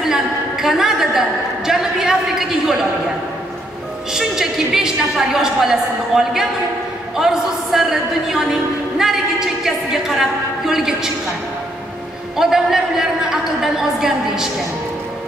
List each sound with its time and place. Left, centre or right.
0.0 s a sound: centre
4.1 s a woman's voice: centre
12.4 s a woman's voice: centre